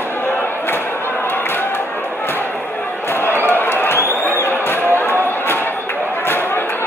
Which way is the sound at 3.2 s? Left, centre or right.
Left.